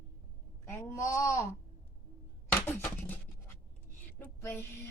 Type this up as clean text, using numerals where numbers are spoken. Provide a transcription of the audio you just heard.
แตงโม ลูกเป